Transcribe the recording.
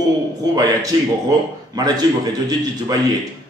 Khubaya chingokho, mala chingokho echo chiche chibayete.